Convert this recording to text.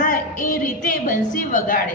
એ રીતે બંસી વગાડે.